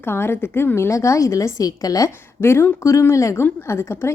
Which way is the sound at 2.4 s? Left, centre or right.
Left.